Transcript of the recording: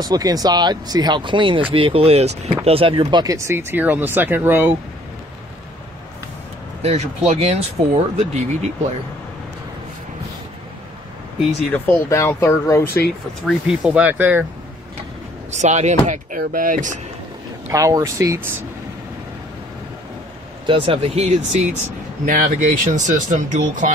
Let's look inside, see how clean this vehicle is. It does have your bucket seats here on the second row. There's your plug-ins for the DVD player. Easy to fold down third row seat for three people back there. Side impact airbags, power seats. Does have the heated seats, navigation system, dual climate.